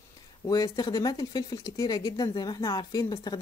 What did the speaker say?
واستخدامات الفلفل كتيرة جدا زي ما إحنا عارفين، بستخدم.